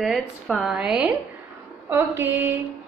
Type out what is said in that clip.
That's fine. Okay.